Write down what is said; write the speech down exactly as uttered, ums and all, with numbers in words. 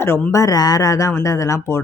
ரொம்ப ரேராக தான் வந்து அதெல்லாம் போடுறோம்.